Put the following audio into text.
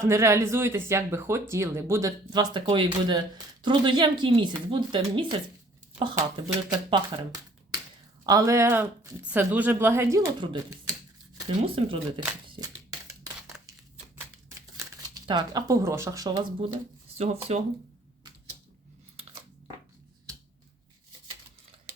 Не реалізуєтесь, як би хотіли. Буде у вас такий буде трудоємкий місяць. Будете місяць пахати, будете пахарем. Але це дуже благе діло трудитися. Ми мусимо трудитися всі. Так, а по грошах що у вас буде з цього всього?